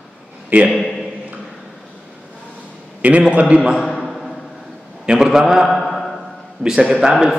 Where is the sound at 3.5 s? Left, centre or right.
Centre.